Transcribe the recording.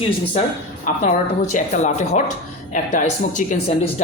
Excuse me sir, আপনার অর্ডারটা হচ্ছে একটা লাটে হট, একটা smoke chicken sandwich.